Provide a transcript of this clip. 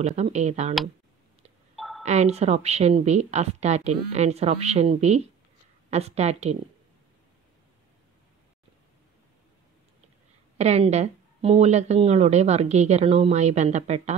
മൂലകം ഏതാണ്? Answer option B astatine. Answer option B astatine. 2. മൂലകങ്ങളുടെ വർഗീകരണവുമായി ബന്ധപ്പെട്ട